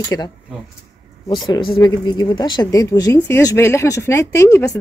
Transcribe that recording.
كده. بصوا الأستاذ ماجد بيجيبوا ده شداد وجينز يشبه اللي إحنا شفناه التاني بس.